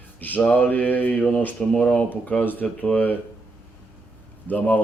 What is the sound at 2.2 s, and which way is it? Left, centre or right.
Mantra, left.